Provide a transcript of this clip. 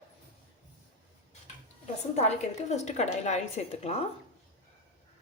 ரசம் தாளிக்கிறதுக்கு ஃபஸ்ட்டு கடாயில் ஆயில் சேர்த்துக்கலாம்.